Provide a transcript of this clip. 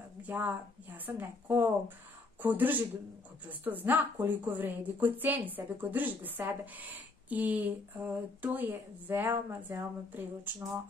Ja sam neko ko drži, ko prosto zna koliko vredi, ko ceni sebe, ko drži do sebe. I to je veoma, veoma privlačno.